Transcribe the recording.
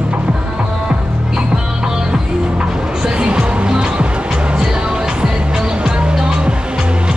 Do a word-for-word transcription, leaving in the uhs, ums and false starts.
Il parle dans le vide, choisis ton camp. J'ai la recette, non pardon.